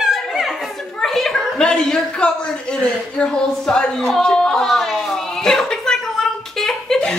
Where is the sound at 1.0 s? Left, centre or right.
Centre.